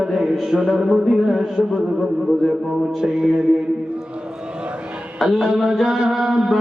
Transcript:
সোনার মদিনা সবুজ গম্বুজে পৌঁছাইয়া দিন। আল্লাহ।